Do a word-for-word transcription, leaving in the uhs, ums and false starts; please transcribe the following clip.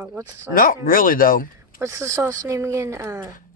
What's the sauce name? Not really, though. What's the sauce name again? Uh.